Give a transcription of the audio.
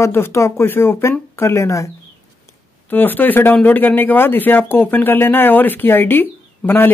बाद दोस्तों आपको इसे ओपन कर लेना है। तो दोस्तों इसे डाउनलोड करने के बाद इसे आपको ओपन कर लेना है और इसकी आईडी बना लेना।